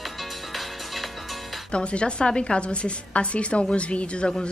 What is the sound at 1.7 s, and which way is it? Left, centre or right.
A woman's voice, left.